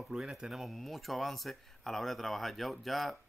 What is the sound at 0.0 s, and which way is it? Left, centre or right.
Speech, centre.